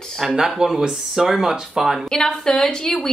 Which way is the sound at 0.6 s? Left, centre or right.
Centre.